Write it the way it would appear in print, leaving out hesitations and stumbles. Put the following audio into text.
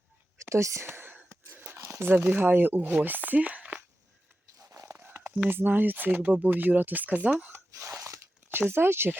Хтось забігає у гості. Не знаю, це якби був Юра, то сказав. Чи зайчик?